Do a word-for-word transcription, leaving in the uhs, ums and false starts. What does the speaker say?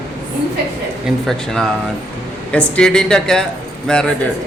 Infection. Infection. ആ, S T ഡിൻ്റെ ഒക്കെ വേറൊരു.